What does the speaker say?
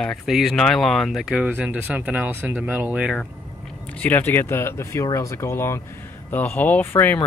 They use nylon that goes into something else, into metal later. So you'd have to get the fuel rails that go along the whole frame.